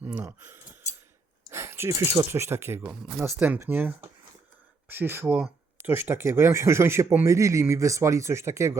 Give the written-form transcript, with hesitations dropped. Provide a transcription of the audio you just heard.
No. Czyli przyszło coś takiego. Następnie przyszło coś takiego. Ja myślałem, że oni się pomylili i mi wysłali coś takiego.